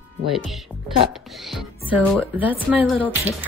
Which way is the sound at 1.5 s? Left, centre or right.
Centre.